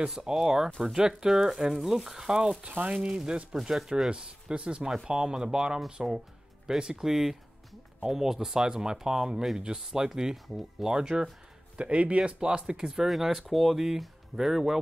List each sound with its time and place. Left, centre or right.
0.0 s speech: centre
2.6 s speech: right
3.1 s speech: centre
6.8 s speech: centre
10.9 s speech: right
11.7 s speech: right
12.2 s speech: right
12.8 s speech: centre